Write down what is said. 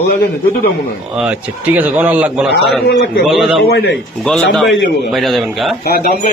আল্লাহ জানে, 14টা মনে হয়। আচ্ছা ঠিক আছে, গনার লাগবে না। আর গনার লাগবে না, গল্লা দাম সময় নাই। দাম গল্লা দাম বাইরে যাবো। বাইরে যাবেন কা? হ্যাঁ, দাম।